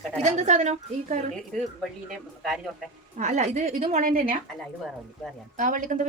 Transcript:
ഇതെന്ത് സാധനം ഈ കയറ്? ഇത് വള്ളീന്റെ കാര്യം ചോട്ടെ. അല്ല, ഇത് മുളേന്റെ തന്നെയാ? അല്ല, ഇത് വേറെ വള്ളി, വേറെയാണ്. ആ വള്ളിക്ക് എന്താ?